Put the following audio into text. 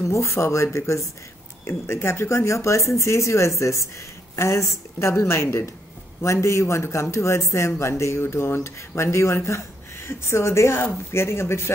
Move forward, because Capricorn, your person sees you as this, as double-minded. One day you want to come towards them, one day you don't, one day you want to come. So they are getting a bit